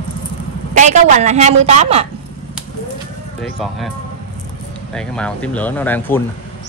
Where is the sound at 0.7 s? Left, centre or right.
Right.